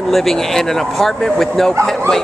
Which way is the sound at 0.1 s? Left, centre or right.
Centre.